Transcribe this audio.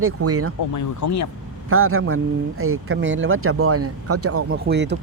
ได้คุยเนาะ โอ้ไม่เขาเงียบ ถ้าเหมือนไอ้เขมรหรือว่าจ่าบอยเนี่ยเขาจะออกมาคุยทุก